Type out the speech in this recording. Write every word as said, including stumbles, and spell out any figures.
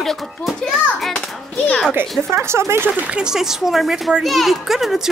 Kapot is en Oké, de vraag is al een beetje dat het begint steeds voller meer te worden. Jullie kunnen natuurlijk.